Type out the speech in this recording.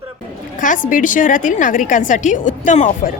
खास बीड शहरातील नागरिकांसाठी उत्तम ऑफर.